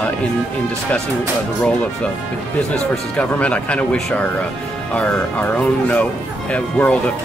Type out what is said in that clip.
In discussing the role of business versus government. I kind of wish our own world of